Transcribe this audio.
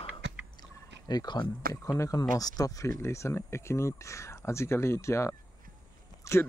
এইখন এখন মস্ত ফিল্ড, দেখিছেনে? এইখিনিত আজিকালি এতিয়া।